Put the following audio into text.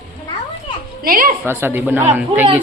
પ્રસાદી બનાવવાની થઈ ગઈ.